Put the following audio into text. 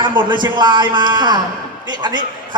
กันหมดเลยเชียงรายมา ค่ะ นี่อันนี้